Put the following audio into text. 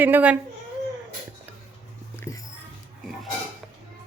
తిందుగాని.